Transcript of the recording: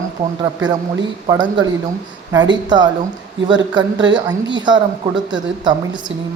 போன்ற பிற மொழி படங்களிலும் நடித்தாலும் இவருக்கென்று அங்கீகாரம் கொடுத்தது தமிழ் சினிமா.